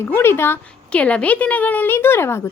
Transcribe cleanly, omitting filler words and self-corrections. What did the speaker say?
ಗೂಡಿದ ಕೆಲವೇ ದಿನಗಳಲ್ಲಿ ದೂರವಾಗುತ್ತದೆ.